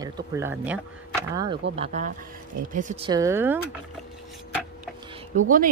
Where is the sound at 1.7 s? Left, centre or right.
Right.